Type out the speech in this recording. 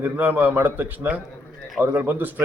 ನಿರ್ಮಾಣ ಮಾಡಿದ ತಕ್ಷಣ ಅವ್ರುಗಳು ಬಂದು.